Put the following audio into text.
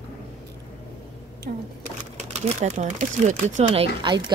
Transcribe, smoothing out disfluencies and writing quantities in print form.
Get that one. It's good. This one I got.